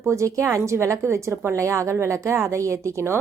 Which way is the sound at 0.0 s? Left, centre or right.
Right.